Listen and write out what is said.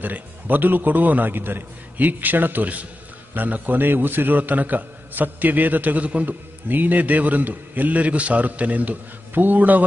ಬದಲು ಕೊಡುವವನಾಗಿದ್ದರೆ ಈ ಕ್ಷಣ ತೋರಿಸು. ನನ್ನ ಕೊನೆಯ ಉಸಿರಿರೋ ತನಕ ಸತ್ಯವೇದ ತೆಗೆದುಕೊಂಡು ನೀನೇ ದೇವರೆಂದು ಎಲ್ಲರಿಗೂ ಸಾರುತ್ತೇನೆಂದು ಪೂರ್ಣವಾಗಿ.